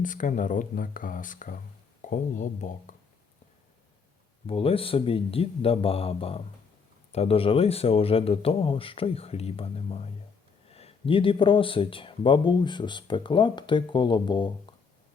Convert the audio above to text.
Українська народна казка "Колобок". Були собі дід да баба, та дожилися уже до того, що й хліба немає. Дід і просить: "Бабусю, спекла б ти колобок".